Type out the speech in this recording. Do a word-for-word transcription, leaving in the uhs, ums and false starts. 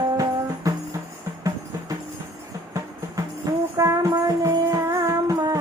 तुका म्हणे आम्हा.